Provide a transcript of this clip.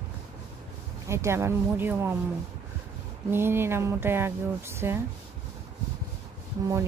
এটা আমার মরিয়ম আম্মু, মেহেরিন আম্মুটাই আগে উঠছে।